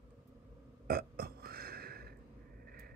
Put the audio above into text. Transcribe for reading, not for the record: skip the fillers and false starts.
Uh-oh.